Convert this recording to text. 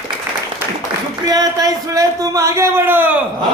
सुप्रियाताई सुळे, तुम आगे बढ़ो.